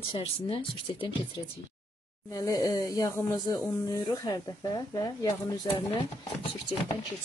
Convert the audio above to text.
İçərisinə sürçetdən keçirəcəyik. Deməli, yağımızı unlayırıq hər dəfə və yağın üzərinə sürçetdən keçiririk.